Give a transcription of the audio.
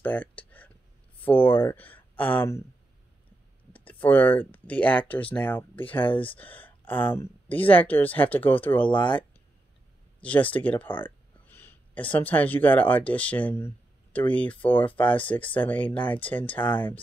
For the actors now, because these actors have to go through a lot just to get a part. And sometimes you got to audition 3, 4, 5, 6, 7, 8, 9, 10 times.